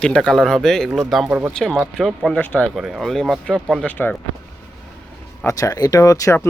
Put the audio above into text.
তিনটা কালার হবে। এগুলোর দাম পড়বে হচ্ছে মাত্র 50 টাকা করে, অনলি মাত্র 50 টাকা। আচ্ছা, এটা হচ্ছে আপনার।